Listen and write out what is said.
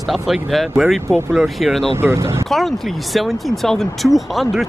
Stuff like that. Very popular here in Alberta. Currently 17,200